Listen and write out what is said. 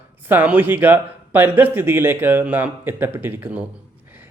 സാമൂഹിക പരിതസ്ഥിതിയിലേക്ക് നാം എത്തപ്പെട്ടിരിക്കുന്നു.